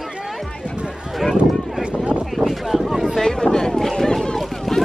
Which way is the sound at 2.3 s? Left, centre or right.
Centre.